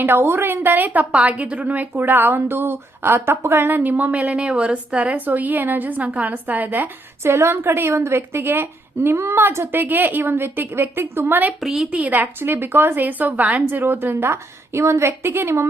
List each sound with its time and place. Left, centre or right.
0.0 s a woman's voice: right
7.3 s a woman's voice: right
9.8 s a woman's voice: right
11.6 s a woman's voice: centre
11.9 s a woman's voice: right